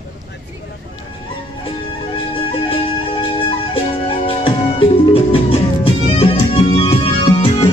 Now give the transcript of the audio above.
(no speech)